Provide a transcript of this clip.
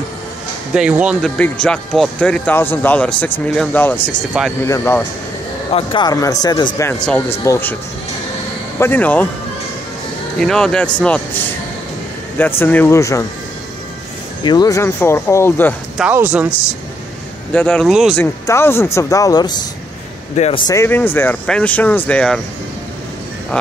They won the big jackpot, $30,000, $6 million, $65 million. A car, Mercedes-Benz, all this bullshit. But you know, that's not, that's an illusion. Illusion for all the thousands that are losing thousands of dollars, their savings, their pensions, their